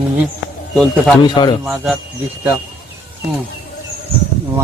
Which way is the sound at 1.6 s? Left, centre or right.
Centre.